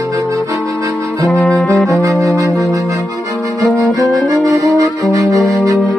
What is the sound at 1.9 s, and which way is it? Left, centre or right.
Music, right.